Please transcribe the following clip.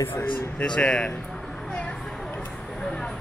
谢谢。